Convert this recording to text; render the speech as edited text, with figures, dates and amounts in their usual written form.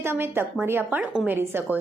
તમે તકમરિયા પણ ઉમેરી શકો.